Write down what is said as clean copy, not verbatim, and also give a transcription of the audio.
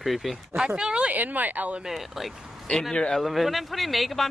Creepy. I feel really in my element. Like, in your element? When I'm putting makeup on,